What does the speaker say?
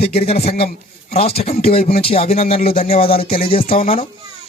గిరిజన సంఘం రాష్ట్ర కమిటీ వైపు నుంచి అభినందనలు, ధన్యవాదాలు తెలియజేస్తా ఉన్నాను.